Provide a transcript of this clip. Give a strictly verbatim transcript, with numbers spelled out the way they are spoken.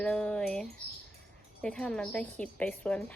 เลย ได้ทำมาแต่คลิปไปสวน